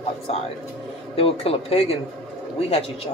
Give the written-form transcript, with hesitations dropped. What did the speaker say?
Outside. They would kill a pig and we had chicharrón.